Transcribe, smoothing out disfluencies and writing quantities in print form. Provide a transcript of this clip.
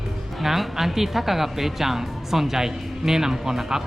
งั้นอันที่ทากากับเอจังสนใจแนะนำก่อนนะครับ